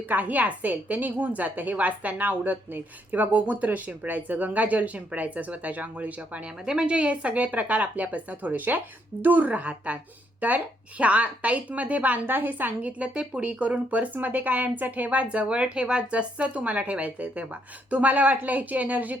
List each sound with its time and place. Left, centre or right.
0.1 s a woman's voice: right
12.2 s a woman's voice: right
13.0 s speech: right